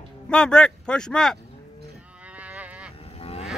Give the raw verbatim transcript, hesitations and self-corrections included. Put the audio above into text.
Come on, Brick, push him up.